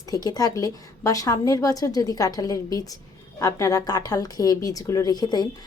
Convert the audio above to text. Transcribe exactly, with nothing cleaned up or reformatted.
থেকে থাকলে বা সামনের বছর যদি কাঁঠালের বীজ আপনারা কাঁঠাল খেয়ে বীজগুলো রেখে দেন।